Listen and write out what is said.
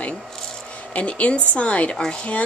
And inside are hand